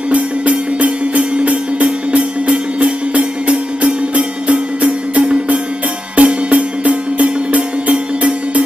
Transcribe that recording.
(no speech)